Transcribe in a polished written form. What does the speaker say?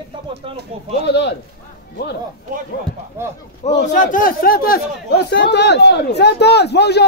Tá botando o Bora, Honório. Bora. Ô, Santos, Santos! Ô, Santos! Santos, vamos jogar!